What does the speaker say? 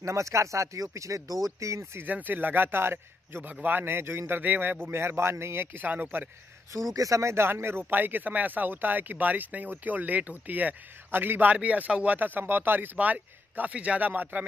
नमस्कार साथियों, पिछले 2-3 सीजन से लगातार जो भगवान है, जो इंद्रदेव है, वो मेहरबान नहीं है किसानों पर। शुरू के समय धान में रोपाई के समय ऐसा होता है कि बारिश नहीं होती और लेट होती है। अगली बार भी ऐसा हुआ था संभवतः, और इस बार काफ़ी ज़्यादा मात्रा में।